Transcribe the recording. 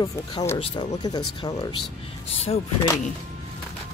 Beautiful colors though. Look at those colors. So pretty.